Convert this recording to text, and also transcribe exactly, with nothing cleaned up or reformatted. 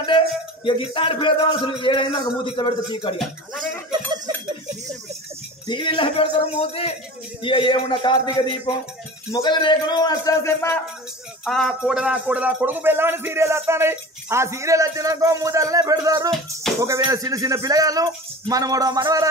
అంటే ఇక గిట్టాడి పేద మనుషులు ఏడైనా నాకు మూతి ఇక్కడ పెడితే చీకడిగా టీవీలో పెడతారు మూతి. ఇక ఏమున్న కార్తీక దీపం, మొగలి రేకులు, అష్టాశమ్మ, ఆ కూడలా కూడలా కొడుకు పిల్లవని సీరియల్ వస్తాయి. ఆ సీరియల్ వచ్చినాకో మూతలనే పెడతారు. ఒకవేళ చిన్న చిన్న పిల్లగాళ్ళు మనమడో మనవరా.